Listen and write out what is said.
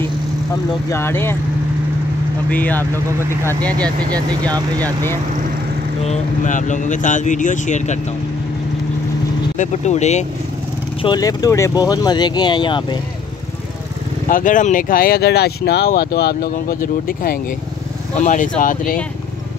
हम लोग जा रहे हैं, अभी आप लोगों को दिखाते हैं जैसे जैसे यहाँ पे जाते हैं तो मैं आप लोगों के साथ वीडियो शेयर करता हूँ। पे भटूरे, छोले भटूरे बहुत मज़े के हैं यहाँ पे। अगर हमने खाए, अगर रश ना हुआ तो आप लोगों को ज़रूर दिखाएंगे, हमारे साथ रहे।